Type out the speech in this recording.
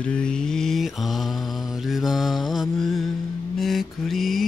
いアルバムめくり。